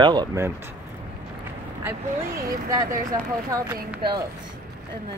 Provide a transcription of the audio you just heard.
Development. I believe that there's a hotel being built in the